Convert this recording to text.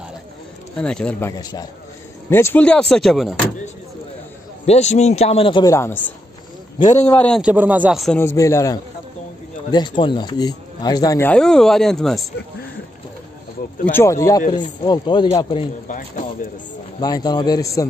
Ana akalar bagajlar. Necha pul deyapsiz aka buni? 5000 kamini qilib beramiz. Bering variantga bir maza qilsin o'zbeklar ham. Dehqonlar. Ajdaniya-yu variant emas. 3 oyda gapiring, 6 oyda gapiring. Bankdan olib berishsin. Bankdan olib berishsin.